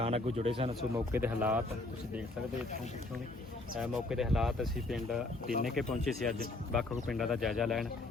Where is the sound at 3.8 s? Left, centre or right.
Centre.